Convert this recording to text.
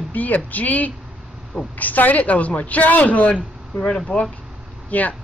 BFG. Oh, excited! That was my childhood. We read a book. Yeah.